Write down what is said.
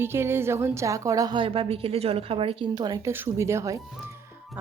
বিকেলে যখন চা করা হয় বা বিকেলে জলখাবারে কিন্তু অনেকটা সুবিধে হয়।